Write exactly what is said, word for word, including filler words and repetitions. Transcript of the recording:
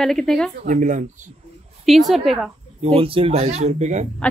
पहले कितने का? ये मिलान तीन सौ रुपये का। ये होलसेल ढाई सौ रुपये का।